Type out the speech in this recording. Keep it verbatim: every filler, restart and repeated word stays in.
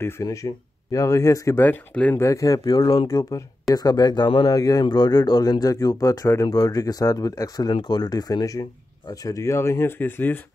Finishing. ये आ गई है इसकी back, plane back है प्योर लॉन के ऊपर। ये इसका बैक दामन आ गया है एम्ब्रॉयडर्ड ऑर्गेन्जा के ऊपर थ्रेड एम्ब्रॉयडरी के साथ with excellent quality finishing. अच्छा जी, ये आ गई है इसकी स्लीव्स।